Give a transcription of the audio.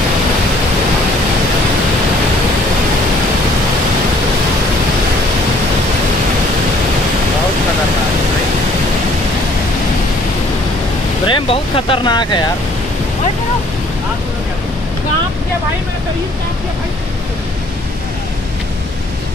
बहुत खतरनाक है भाई। प्रेम बहुत खतरनाक है यार। भाई कांप गया भाई, मेरा शरीर कांप गया भाई।